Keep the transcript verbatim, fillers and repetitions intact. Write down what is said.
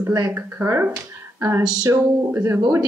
Black curve uh, show the loading.